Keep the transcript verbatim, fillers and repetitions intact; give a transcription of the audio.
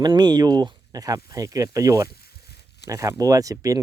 มันมีอยู่นะครับ ให้เกิดประโยชน์ นะครับบ่ว่าสิเป็น